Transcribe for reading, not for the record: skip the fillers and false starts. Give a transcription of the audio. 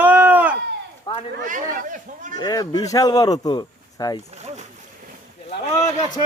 এ বিশাল বড় তো সাইজ। গেছে।